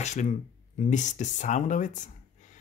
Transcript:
Actually miss the sound of it.